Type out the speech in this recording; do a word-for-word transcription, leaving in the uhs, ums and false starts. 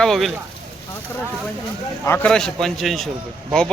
काय भाव गेले? अकराशे पंच्याऐंशी रुपये भाव.